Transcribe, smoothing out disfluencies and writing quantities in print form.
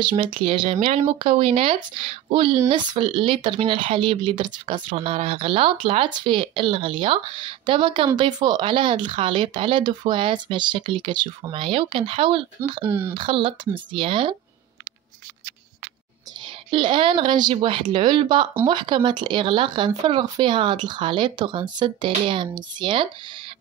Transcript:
جمعت ليا جميع المكونات، والنصف لتر من الحليب اللي درت في كاسرونه راه غلا، طلعت فيه الغليه. دابا كنضيفوا على هذا الخليط على دفعات بهذا الشكل اللي كتشوفوا معايا، وكنحاول نخلط مزيان. الآن غنجيب واحد العلبة محكمة الاغلاق، غنفرغ فيها هذا الخليط وغنسد عليها مزيان.